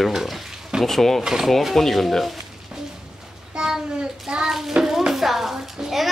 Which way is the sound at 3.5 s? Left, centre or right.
Centre.